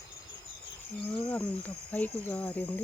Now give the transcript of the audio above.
అంత పైకి గారింది.